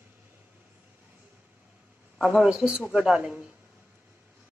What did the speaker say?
अब हम इसमें शुगर डालेंगे।